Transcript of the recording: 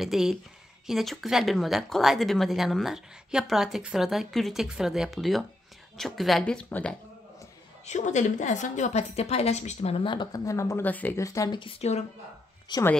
Değil. Yine çok güzel bir model. Kolay da bir model hanımlar. Yaprağı tek sırada, gülü tek sırada yapılıyor. Çok güzel bir model. Şu modelimi de en son Diva Patik'te paylaşmıştım hanımlar. Bakın hemen bunu da size göstermek istiyorum. Şu model.